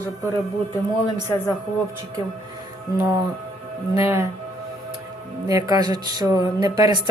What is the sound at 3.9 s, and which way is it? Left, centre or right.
Speech, centre.